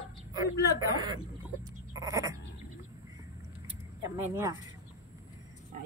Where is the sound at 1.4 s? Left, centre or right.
Centre.